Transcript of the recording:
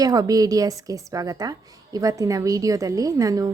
Hobby ಐಡಿಯಾಸ್ಗೆ ಸ್ವಾಗತ. ಇವತ್ತಿನ ವಿಡಿಯೋದಲ್ಲಿ ನಾನು